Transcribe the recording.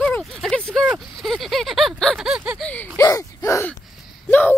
I got a squirrel. No.